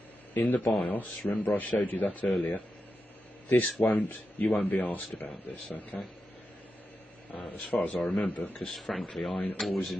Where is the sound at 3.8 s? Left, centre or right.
Left.